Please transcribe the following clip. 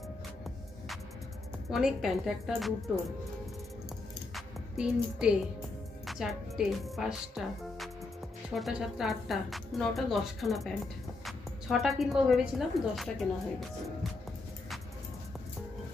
অনেক প্যান্ট, একটা দুটো তিনটে চারটে পাঁচটা ছটা সাতটা আটটা নটা 10খানা প্যান্ট। 6টা কিনবো ভেবেছিলাম, 10টা কেনা হয়ে গেছে।